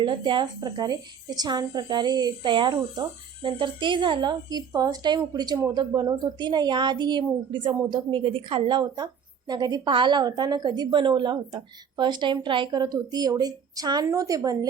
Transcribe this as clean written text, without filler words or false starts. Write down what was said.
त्याच प्रकारे ते छान प्रकारे तयार होतं. नंतर ते झालं की फर्स्ट टाईम उकडीचे मोदक बनवत होती ना, याआधी हे उकडीचा मोदक मी कधी खाल्ला होता ना, कधी पाहिला होता ना, कधी बनवला होता. First time try करत होती, एवढे छान नव्हते बनले.